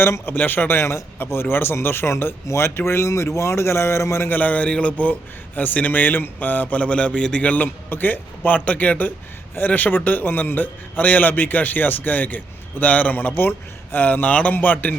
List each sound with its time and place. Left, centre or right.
0.0 s a man's voice: left
4.3 s speech: left